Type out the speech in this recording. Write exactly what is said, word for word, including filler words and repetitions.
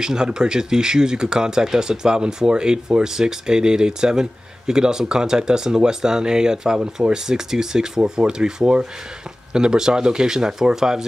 How to purchase these shoes, you could contact us at five one four, eight four six, eight eight eight seven. You could also contact us in the West Island area at five one four, six two six, four four three four, in the Brossard location at four five zero.